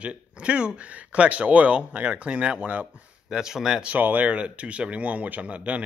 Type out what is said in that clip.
Two collects the oil. I got to clean that one up. That's from that saw there, that 271, which I'm not done.